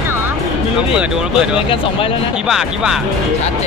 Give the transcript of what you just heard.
ลองเปิดดูลองเปิดดู เหมือนกันสองใบแล้วนะ กี่บาทกี่บาท ชัดเจ